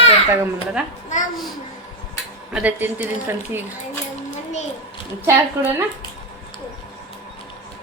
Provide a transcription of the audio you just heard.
ತಗೊಂಬಂದಾರ, ಅದೇ ತಿಂತಿದ್ದೀನಿ ಫ್ರೆಂಡ್ಸ್. ಈಗ ಚಾ ಕುಡೋಣ.